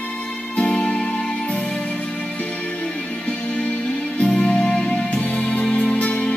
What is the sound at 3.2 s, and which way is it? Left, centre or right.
Music, left.